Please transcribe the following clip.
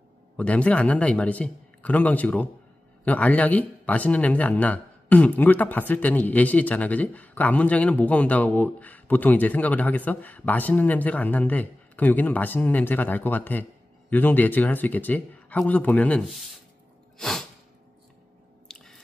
뭐 냄새가 안 난다 이 말이지. 그런 방식으로. 그럼 알약이 맛있는 냄새 안 나. 이걸 딱 봤을 때는 예시 있잖아, 그지? 그 앞문장에는 뭐가 온다고 보통 이제 생각을 하겠어? 맛있는 냄새가 안 난대. 그럼 여기는 맛있는 냄새가 날 것 같아. 요 정도 예측을 할 수 있겠지? 하고서 보면은.